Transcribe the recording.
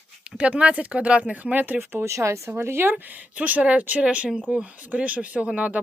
15 квадратних метрів, виходить, вольєр. Цю черешеньку, скоріше всього, треба.